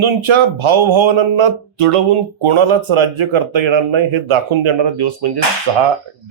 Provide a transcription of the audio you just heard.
हिंदूंच्या भावभावनांना तुडवून कोणालाच राज्य करता येणार नाही हे दाखवून देणारा दिवस म्हणजे 6.